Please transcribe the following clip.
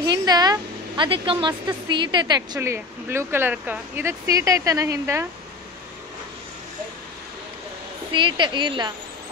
ಹಿಂದ ಅದಕ್ಕೆ ಮಸ್ತ್ ಸೀಟ್ ಐತೆ ಆ್ಯಕ್ಚುಲಿ ಬ್ಲೂ ಕಲರ್ಕ. ಇದಕ್ಕೆ ಸೀಟ್ ಐತನ ಹಿಂದ? ಸೀಟ್ ಇಲ್ಲ.